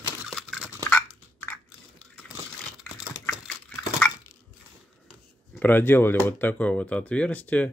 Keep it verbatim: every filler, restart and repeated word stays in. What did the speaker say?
Проделали вот такое вот отверстие.